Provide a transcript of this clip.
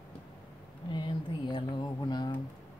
And the yellow now.